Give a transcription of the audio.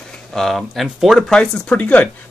And for the price, it's pretty good.